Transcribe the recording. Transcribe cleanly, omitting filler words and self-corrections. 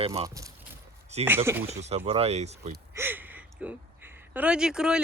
Всіх до кучу собирає і спить. Вроде кролик.